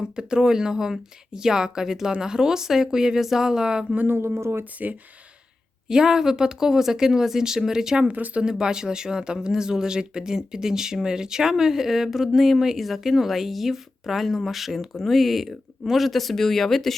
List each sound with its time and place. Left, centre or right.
0.0 s speech: centre
3.9 s speech: right
4.4 s speech: right
5.9 s speech: centre
8.0 s speech: right
8.4 s speech: centre